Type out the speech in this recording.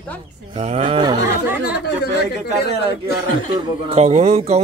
Ah. Yo pensé que carrera que iba a agarrar turbo con un